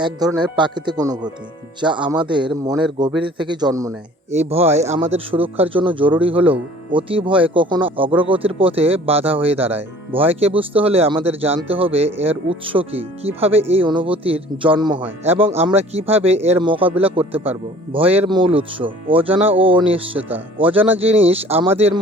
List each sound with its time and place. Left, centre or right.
0.0 s speech: centre
4.3 s speech: right